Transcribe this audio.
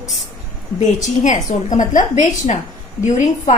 बेची हैं, सोल्ड का मतलब बेचना, ड्यूरिंग।